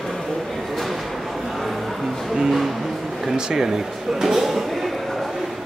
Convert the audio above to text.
Couldn't see any.